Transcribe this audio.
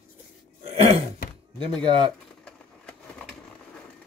Then we got